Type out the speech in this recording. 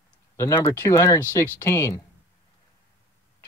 The number 216.